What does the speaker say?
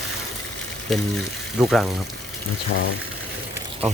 เป็นลูกรังครับเมื่อเช้า